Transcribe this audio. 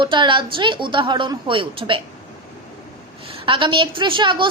গোটা রাজ্যে উদাহরণ হয়ে উঠবে। আগামী 31শে আগস্ট।